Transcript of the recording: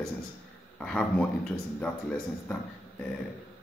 Lessons. I have more interest in that lessons than.